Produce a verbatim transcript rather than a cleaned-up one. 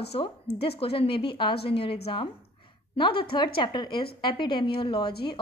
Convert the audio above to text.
Also, this question may be asked in your exam. Now the third chapter is epidemiology.